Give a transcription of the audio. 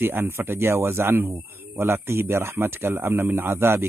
Fatajawaz anhu walaqihi birahmatika al-amna min adhabik.